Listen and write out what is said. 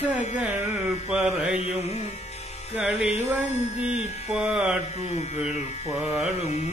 കഥകൾ പറയും കളിവഞ്ചി പാട്ടുകൾ പാടും.